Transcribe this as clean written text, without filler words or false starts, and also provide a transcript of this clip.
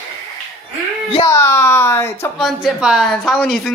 이야, 첫 번째 판 상훈이 승.